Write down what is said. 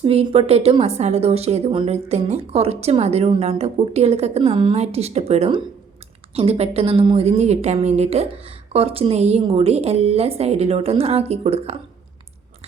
Sweet potato masala dosa ആയതുകൊണ്ട് തന്നെ കുറച്ച് മധുരം ഉണ്ടാകും കേട്ടോ. കുട്ടികൾക്കൊക്കെ നന്നായിട്ട് ഇഷ്ടപ്പെടും. ഇത് പെട്ടെന്നൊന്ന് മൊരിഞ്ഞ് കിട്ടാൻ വേണ്ടിയിട്ട് കുറച്ച് നെയ്യും കൂടി എല്ലാ സൈഡിലോട്ടൊന്ന് ആക്കി കൊടുക്കാം.